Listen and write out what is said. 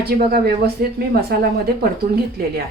भाजी बघा व्यवस्थित मी मसाल्यामध्ये परतून घेतलेली आहे.